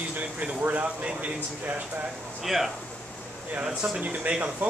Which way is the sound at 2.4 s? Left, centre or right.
Centre.